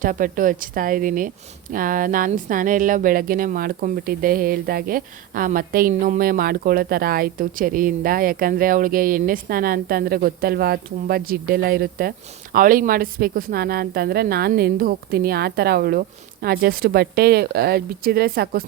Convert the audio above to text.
ಇಷ್ಟಪಟ್ಟು ಹಚ್ತಾ ಇದ್ದೀನಿ. ನಾನು ಸ್ನಾನ ಎಲ್ಲ ಬೆಳಗ್ಗೆನೇ ಮಾಡ್ಕೊಂಬಿಟ್ಟಿದ್ದೆ ಹೇಳ್ದಾಗೆ. ಮತ್ತೆ ಇನ್ನೊಮ್ಮೆ ಮಾಡ್ಕೊಳ್ಳೋ ಥರ ಆಯಿತು ಚೆರಿಯಿಂದ. ಯಾಕಂದರೆ ಅವಳಿಗೆ ಎಣ್ಣೆ ಸ್ನಾನ ಅಂತಂದರೆ ಗೊತ್ತಲ್ವಾ, ತುಂಬ ಜಿಡ್ಡೆಲ್ಲ ಇರುತ್ತೆ. ಅವಳಿಗೆ ಮಾಡಿಸ್ಬೇಕು ಸ್ನಾನ ಅಂತಂದರೆ ನಾನು ನೆಂದು ಹೋಗ್ತೀನಿ, ಆ ಥರ ಅವಳು. ಜಸ್ಟ್ ಬಟ್ಟೆ ಬಿಚ್ಚಿದ್ರೆ ಸಾಕು.